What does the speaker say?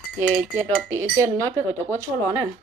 Ces cia nws nyob ib pliag kom cov kua tshuaj los na.